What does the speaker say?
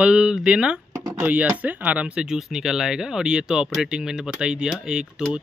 देना तो यहाँ से आराम से जूस निकल आएगा। और ये तो ऑपरेटिंग मैंने बता ही दिया, 1 2।